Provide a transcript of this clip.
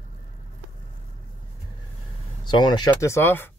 So I want to shut this off.